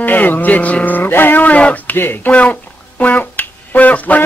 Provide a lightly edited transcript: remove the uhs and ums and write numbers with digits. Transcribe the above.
And ditches that dogs dig. It's like